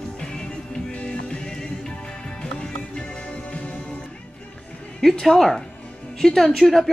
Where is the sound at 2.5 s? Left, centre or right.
Left.